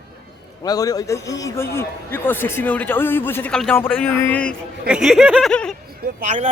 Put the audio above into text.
ওই ওই ওই ওই ওই সেক্সি মেয়ে উঠেছে, ওই ওই বসেছে কালো জামা পরে, ওই ওই, ওই। পাগলা।